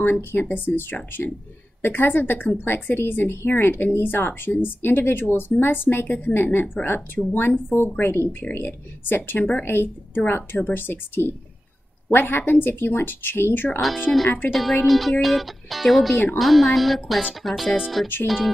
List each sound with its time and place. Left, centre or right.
0.0 s a woman's voice: left
14.1 s speech: left
14.5 s speech: centre